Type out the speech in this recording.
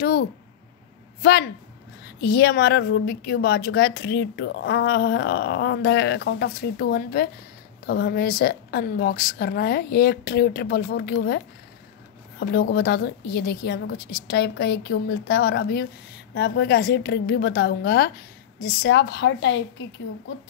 2 1। ये हमारा Rubik cube आ चुका है 3 2 on the count of 3 2 1 पे। तो अब हमें इसे अनबॉक्स करना है। ये एक 3444 क्यूब है, आप लोगों को बता दूं। ये देखिए, हमें कुछ इस टाइप का ये क्यूब मिलता है। और अभी मैं आपको एक ऐसी ट्रिक भी बताऊंगा जिससे आप हर टाइप के क्यूब को।